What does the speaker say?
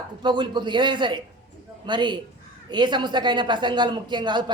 కుప్పకూలిపోతుంది. ఏదైనా సరే మరి ఏ సంస్థకైనా ప్రసంగాలు ముఖ్యం కాదు.